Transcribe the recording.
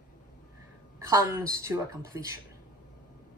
Comes to a completion.